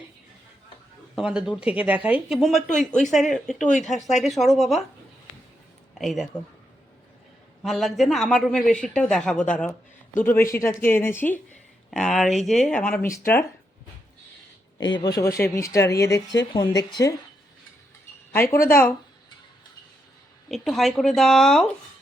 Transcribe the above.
তোমাদের দূর থেকে দেখাই। কি বোমা, একটু ওই সাইডে, একটু ওই সাইডে সরো বাবা। এই দেখো, ভাল লাগছে না? আমার রুমের বেডশিটটাও দেখাবো, দাঁড়াও। দুটো বেডশিট আজকে এনেছি। আর এই যে আমার মিস্টার, এই বসে বসে মিস্টার ইয়ে দেখছে, ফোন দেখছে। হাই করে দাও, একটু হাই করে দাও।